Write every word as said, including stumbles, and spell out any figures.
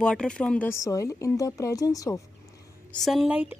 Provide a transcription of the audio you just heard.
Water from the soil in the presence of sunlight.